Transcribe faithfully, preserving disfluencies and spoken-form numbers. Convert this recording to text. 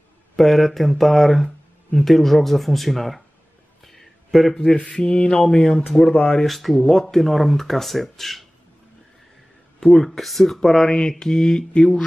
para tentar meter os jogos a funcionar. Para poder finalmente guardar este lote enorme de cassetes. Porque, se repararem aqui, eu